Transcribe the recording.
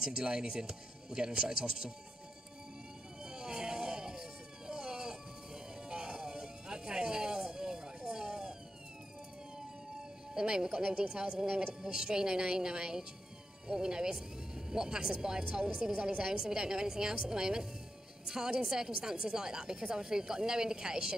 Him delay anything, we're getting him straight to hospital. Okay, mate, all right. At the moment, we've got no details, no medical history, no name, no age. All we know is what passers-by have told us he was on his own, so we don't know anything else at the moment. It's hard in circumstances like that because obviously we've got no indication.